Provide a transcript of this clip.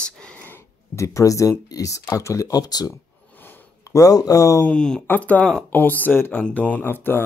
the president is actually up to. Well, after all said and done, after